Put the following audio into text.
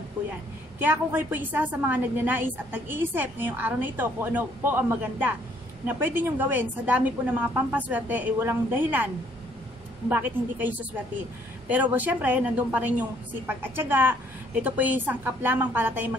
Po yan. Kaya kung kayo po isa sa mga nagnanais at nag-iisip ngayong araw na ito kung ano po ang maganda na pwede nyong gawin sa dami po ng mga pampaswerte, ay walang dahilan kung bakit hindi kayo suswerte. Pero syempre, nandun pa rin yung sipag at tiyaga. Ito po yung sangkap lamang para tayo.